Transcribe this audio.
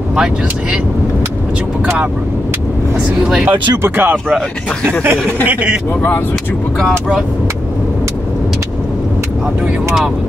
Might just hit a chupacabra. I'll see you later. A chupacabra. What rhymes with chupacabra? I'll do your mama.